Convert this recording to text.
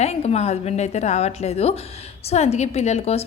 ఇంకా మా హస్బెండ్ అయితే రావట్లేదు. సో అందుకే పిల్లల కోసం.